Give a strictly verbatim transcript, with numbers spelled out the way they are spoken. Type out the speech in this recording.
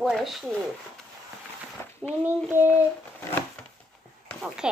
What is she? Meaning good. Okay.